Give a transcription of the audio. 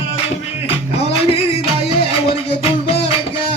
கவலை மீறி தாயே உனக்கு துள் பறக்க.